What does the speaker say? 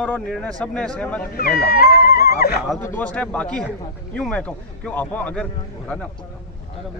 रो निर्णय सबने सहमत रहेला। तो आपने हाल तो दो स्टेप बाकी है, यूं मैं कहूँ, क्यों आप अगर घोड़ा ने।